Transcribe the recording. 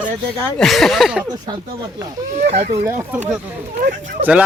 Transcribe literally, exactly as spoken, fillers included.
ते काय आता शांत बसला काय तो उड्या मारत होता तो. चला.